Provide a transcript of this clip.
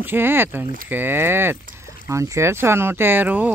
Încet, încet, încet să nu te rupi.